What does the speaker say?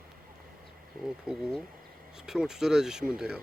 보고 수평을 조절해 주시면 돼요.